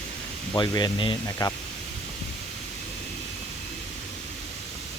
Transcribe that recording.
บริเวณนี้นะครับ